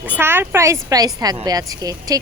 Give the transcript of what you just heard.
Surprise price থাকবে আজকে, ঠিক।